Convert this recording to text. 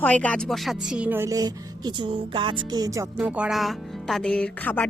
হয় গাছ বসাচ্ছি, নইলে কিছু গাছকে যত্ন করা, তাদের খাবার।